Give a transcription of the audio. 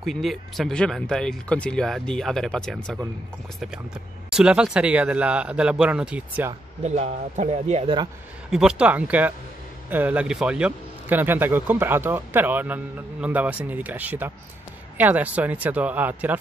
Quindi semplicemente il consiglio è di avere pazienza con queste piante. Sulla falsariga della buona notizia della talea di Edera vi porto anche l'agrifoglio, che è una pianta che ho comprato, però non dava segni di crescita, e adesso ho iniziato a tirar